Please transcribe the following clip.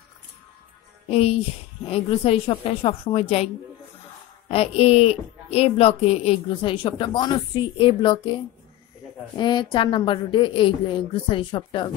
এই গ্রোসারি শপটায় সবসময় যাই। এ ব্লকে এই গ্রোসারি শপটা, বনশ্রী এ ব্লকে 4 নাম্বার রোডে এই গ্রোসারি শপটা।